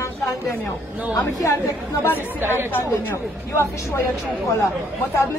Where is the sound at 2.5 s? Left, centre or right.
Left.